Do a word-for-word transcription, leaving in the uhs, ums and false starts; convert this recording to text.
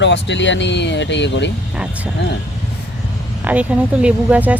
অস্ট্রেলিয়ানই এটা ইয়ে করি। আচ্ছা। হ্যাঁ। আর এখানে তো লেবু গাছ।